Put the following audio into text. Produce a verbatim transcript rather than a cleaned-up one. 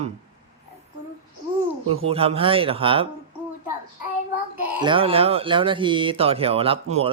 คุณครู คุณครูทำให้เหรอครับ คุณครูทำให้พ่อแก แล้วแล้วแล้วนาทีต่อแถวรับหมวก